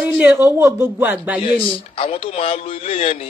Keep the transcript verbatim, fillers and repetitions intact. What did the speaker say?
Ilé owó gbogbo àgbáyé ni. Yes, àwọn tó máa lo ilé yẹn nìyẹn.